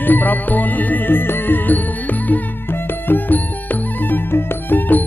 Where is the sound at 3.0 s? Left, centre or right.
Left.